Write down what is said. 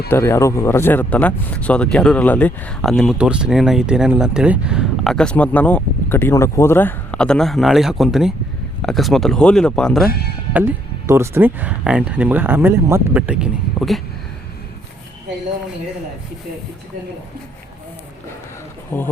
ಯಾರೋ ರಜೆ ಇರುತ್ತಲ್ಲ, ಸೊ ಅದಕ್ಕೆ ಯಾರೂ ಇರಲ್ಲ ಅಲ್ಲಿ. ಅದು ನಿಮಗೆ ತೋರಿಸ್ತೀನಿ ಏನಾಗೈತೆ ಏನೇನಿಲ್ಲ ಅಂತೇಳಿ. ಅಕಸ್ಮಾತ್ ನಾನು ಕಟ್ಟಿಗೆ ನೋಡೋಕೆ ಹೋದ್ರೆ ಅದನ್ನು ನಾಳೆ ಹಾಕ್ಕೊತೀನಿ. ಅಕಸ್ಮಾತ್ ಅಲ್ಲಿ ಹೋಗಲಿಲ್ಲಪ್ಪ ಅಂದ್ರೆ ಅಲ್ಲಿ ತೋರಿಸ್ತೀನಿ. ಆ್ಯಂಡ್ ನಿಮ್ಗೆ ಆಮೇಲೆ ಮತ್ತೆ ಬೆಟ್ಟಕ್ಕಿನಿ. ಓಕೆ.